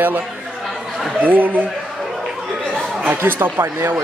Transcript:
O bolo. Aqui está o painel.